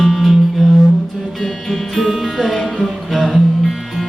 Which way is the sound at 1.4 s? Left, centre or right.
Centre.